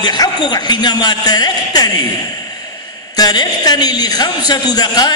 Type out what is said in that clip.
بحقك حينما تركتني ل5 دقائق.